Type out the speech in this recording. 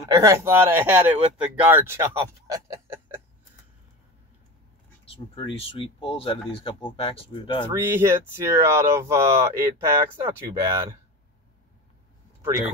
Or I thought I had it with the Garchomp. Some pretty sweet pulls out of these couple of packs we've done. 3 hits here out of 8 packs. Not too bad. Pretty